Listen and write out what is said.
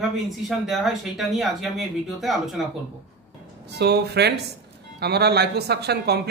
কিভাবে ইনসিশন দেওয়া হয় সেইটা নিয়ে আজকে আমি এই ভিডিওতে আলোচনা করব। সো ফ্রেন্ডস, আমরা লাইপোসাকশন কমপ্লিট।